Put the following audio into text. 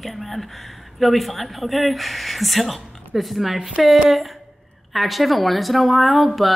Man. It'll be fun, okay? So this is my fit. I actually haven't worn this in a while, but